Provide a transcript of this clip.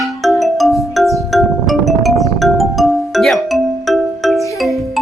เยี่ยม